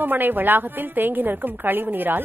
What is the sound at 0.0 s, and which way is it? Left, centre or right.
A woman's voice, right.